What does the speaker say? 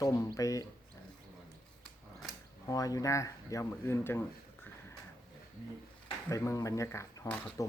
ต้มไป ห่ออยู่นะ เดี๋ยวมื้ออื่นจั่ง ไปเบิ่งบรรยากาศห่อข้าวต้ม